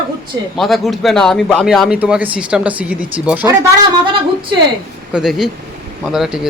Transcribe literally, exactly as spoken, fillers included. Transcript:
ঘুরছে। মাথা ঘুরবে না, আমি আমি আমি তোমাকে সিস্টেমটা শিখিয়ে দিচ্ছি, বসো। আরে দাঁড়া, মাথাটা ঘুরছে। কই দেখি, মাথাটা টিপে।